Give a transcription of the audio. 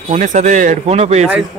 ফোনের সাথে হেডফোনও পেয়েছি।